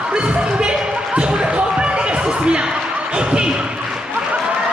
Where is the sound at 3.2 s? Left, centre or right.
Right.